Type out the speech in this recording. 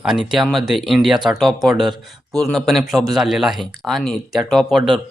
आणि त्यामध्ये इंडियाचा टॉप ऑर्डर पूर्णपणे फ्लॉप झालेला आहे आणि त्या टॉप ऑर्डर.